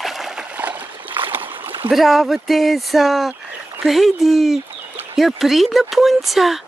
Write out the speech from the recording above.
Bravo, Tesa! Pejdi, ja pridna punca.